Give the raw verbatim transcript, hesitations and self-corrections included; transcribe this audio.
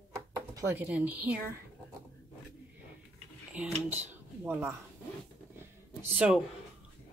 Plug it in here, and voila. So.